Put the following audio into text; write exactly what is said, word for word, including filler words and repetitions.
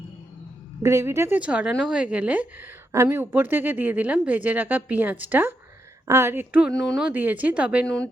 গ্রেভিটাকে ছড়ানো হয়ে গেলে আমি উপর থেকে দিয়ে দিলাম ভেজে রাখা পেঁয়াজটা, আর একটু নুনও দিয়েছি, তবে নুন।